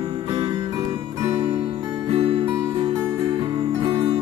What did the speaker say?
(no speech)